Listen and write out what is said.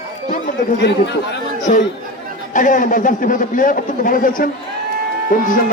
খেলছেন কিন্তু সেই 11 নম্বর জার্সি প্লেয়ার অত্যন্ত ভালো খেলছেন।